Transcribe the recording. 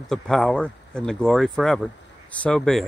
the power, and the glory forever. So be it.